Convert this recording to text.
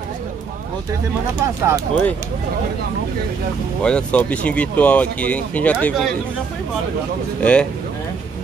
Voltei semana passada. Foi? Olha só, o bichinho virtual aqui, hein? Quem já teve um desse? Já foi embora já. É?